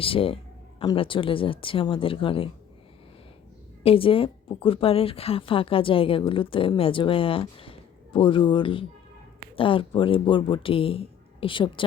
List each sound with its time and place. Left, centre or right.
0.0 s speech: left
3.8 s speech: left